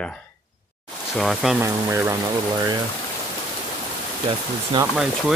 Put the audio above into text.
Yeah. So I found my own way around that little area. Death was not my choice.